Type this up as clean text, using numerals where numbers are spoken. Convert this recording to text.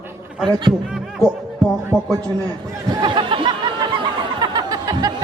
Are cukup pok pok gocchone.